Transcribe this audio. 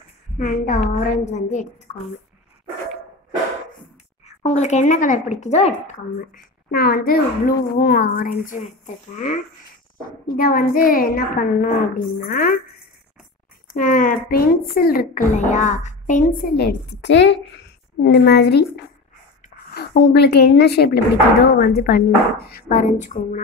And orange வந்து எடுத்துக்கோங்க. உங்களுக்கு என்ன கலர் பிடிக்குதோ எடுத்துக்கோங்க. நான் வந்து ப்ளூவும் ஆரஞ்சும் எடுத்துக்கேன். இதை வந்து என்ன பண்ணணும் அப்படின்னா, பென்சில் இருக்கு இல்லையா, பென்சில் எடுத்துகிட்டு இந்த மாதிரி உங்களுக்கு என்ன ஷேப்பில் பிடிக்குதோ வந்து பண்ணி வரைஞ்சிக்கோங்க.